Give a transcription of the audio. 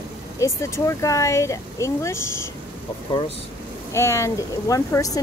Is the tour guide English? Of course. And one person.